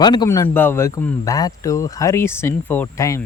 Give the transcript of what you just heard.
வணக்கம் நண்பா, welcome back to Hari's Info Time.